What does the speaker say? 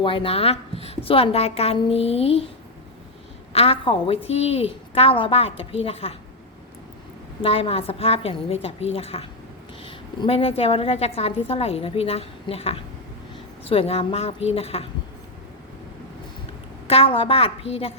วยนะ ส่วนรายการนี้ อาขอไว้ที่ 900 บาทจ้ะพี่นะคะ ได้มาสภาพอย่างนี้เลยจ้ะพี่นะคะ ไม่แน่ใจว่าราชการที่เท่าไหร่นะพี่นะเนี่ยค่ะ สวยงามมากพี่นะคะ 900 บาทพี่นะคะ